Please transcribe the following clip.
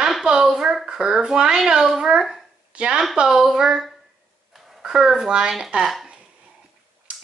Jump over, curve line over, jump over, curve line up.